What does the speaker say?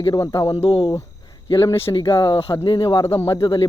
ಆಗಿರುವಂತಹ ಒಂದು ಎಲಿಮಿನೇಷನ್ ಈಗ 15ನೇ ವಾರದ ಮಧ್ಯದಲ್ಲಿ.